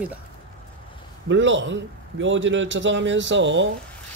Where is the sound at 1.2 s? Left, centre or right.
Right.